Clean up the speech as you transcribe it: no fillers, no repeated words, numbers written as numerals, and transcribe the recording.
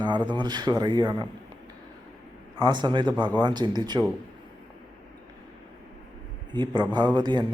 നാരദ മഹർഷി പറയുകയാണ്, ആ സമയത്ത് ഭഗവാൻ ചിന്തിച്ചു, ഈ പ്രഭാവതി എന്നെ